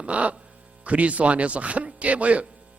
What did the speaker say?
그리스도 안에서 함께 뭐예요?